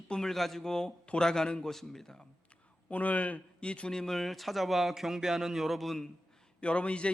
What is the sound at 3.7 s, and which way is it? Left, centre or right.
Speech, left.